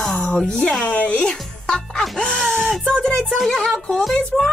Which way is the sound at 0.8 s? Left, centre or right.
Left.